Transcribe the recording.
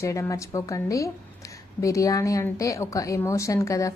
చేయడం మర్చిపోకండి. బిర్యానీ అంటే ఒక ఎమోషన్ కదా.